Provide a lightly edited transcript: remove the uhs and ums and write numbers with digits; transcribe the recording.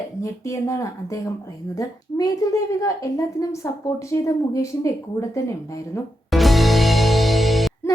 ഞെട്ടിയെന്നാണ് അദ്ദേഹം പറയുന്നത്. മേതിൽ ദേവിക എല്ലാത്തിനും സപ്പോർട്ട് ചെയ്ത മുകേഷിന്റെ കൂടെ തന്നെ ഉണ്ടായിരുന്നു.